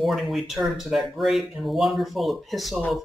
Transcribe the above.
Morning we turn to that great and wonderful epistle of